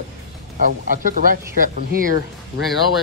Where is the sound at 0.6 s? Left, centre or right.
Right.